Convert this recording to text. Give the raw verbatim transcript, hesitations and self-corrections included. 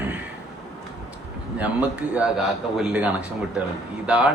ഞമ്മക്ക് ആ കാക്ക പുല്ലിന്റെ കണക്ഷൻ വിട്ടുകളഞ്ഞു. ഇതാണ്.